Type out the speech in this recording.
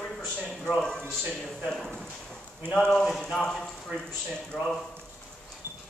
3% growth in the city of Federal. We not only did not hit the 3% growth,